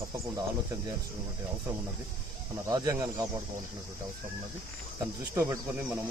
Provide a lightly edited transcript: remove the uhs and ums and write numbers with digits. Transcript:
తప్పకుండా ఆలోచన చేయాల్సినటువంటి అవసరం ఉన్నది. మన రాజ్యాంగాన్ని కాపాడుకోవాల్సినటువంటి అవసరం ఉన్నది. దాన్ని దృష్టిలో పెట్టుకొని మనము.